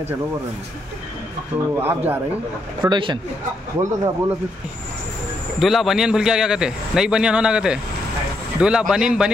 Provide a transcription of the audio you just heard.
चलो बोल रहे हैं, तो आप जा रहे हैं? प्रोडक्शन। बोल दो थोड़ा, बोलो फिर। दूल्हा बनियन भूल गया क्या कहते? नहीं बनियन होना कहते। दूल्हा बनियन।